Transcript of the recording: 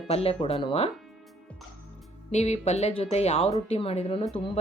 ಪಲ್ಯ ಕೂಡ. ನೀವು ಈ ಪಲ್ಯ ಜೊತೆ ಯಾವ ರೊಟ್ಟಿ ಮಾಡಿದ್ರೂ ತುಂಬ.